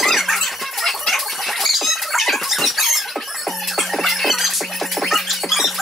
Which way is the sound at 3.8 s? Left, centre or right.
Centre.